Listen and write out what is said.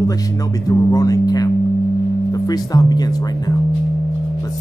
Like Shinobi through a Ronin camp. The freestyle begins right now. Let's